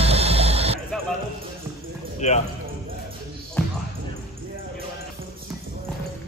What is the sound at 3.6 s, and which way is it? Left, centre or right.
Basketball bounce, centre.